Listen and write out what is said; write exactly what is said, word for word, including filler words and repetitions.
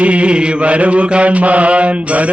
വരവു കാൺമാൻ.